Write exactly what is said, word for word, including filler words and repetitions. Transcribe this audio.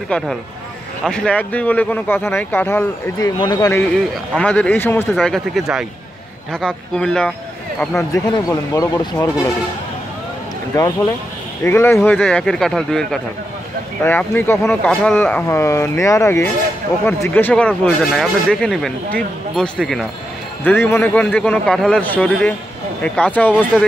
কাঁঠাল আসলে এক দুই বলে কোনো কথা নাই। কাঁঠাল এই যে মনে করেন এই আমাদের এই সমস্ত জায়গা থেকে যাই, ঢাকা, কুমিল্লা, আপনার যেখানে বলেন বড় বড় শহরগুলোতে যাওয়ার ফলে এগুলোই হয়ে যায় একের কাঁঠাল, দুইয়ের কাঁঠাল। তাই আপনি কখনো কাঁঠাল নেওয়ার আগে ওখানে জিজ্ঞাসা করার প্রয়োজন নাই, আপনি দেখে নেবেন টিপ বসছে কিনা। যদি মনে করেন যে কোনো কাঁঠালের শরীরে কাঁচা অবস্থাতে।